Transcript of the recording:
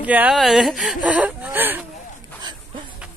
क्या है?